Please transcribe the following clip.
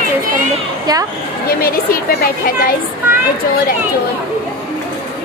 Chase करेंगे। क्या? ये मेरी सीट पे बैठा है गाइस, ये चोर है, चोर।